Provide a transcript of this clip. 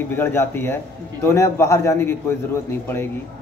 बिगड़ जाती है तो उन्हें अब बाहर जाने की कोई ज़रूरत नहीं पड़ेगी।